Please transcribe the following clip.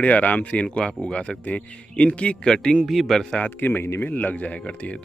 बड़े आराम से इनको आप उगा सकते हैं। इनकी कटिंग भी बरसात के महीने में लग जाया करती है।